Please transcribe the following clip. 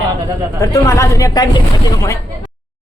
तर तुम्हाला अजून एक टाइम.